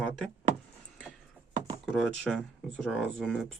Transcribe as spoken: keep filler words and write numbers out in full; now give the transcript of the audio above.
Коротше, зразу ми